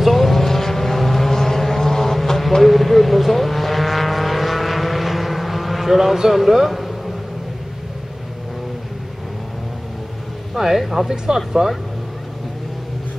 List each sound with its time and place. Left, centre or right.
0.0 s vehicle: centre
6.3 s speech: centre
10.5 s speech: centre